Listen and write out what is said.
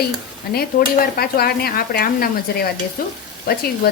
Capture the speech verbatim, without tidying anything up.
અને થોડી વાર પાછું આને આપણે આમનામ જ રહેવા દેશું. પછી.